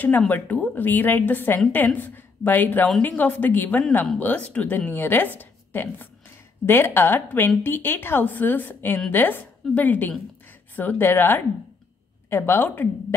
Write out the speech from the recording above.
Number 2, rewrite the sentence by rounding off the given numbers to the nearest tens. There are 28 houses in this building. So there are about